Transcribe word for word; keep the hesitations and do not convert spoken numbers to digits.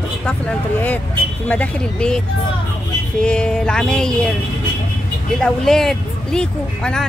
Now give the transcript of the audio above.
تحطها في الانتريات، في مداخل البيت، في العماير، للأولاد، ليكوا. أنا.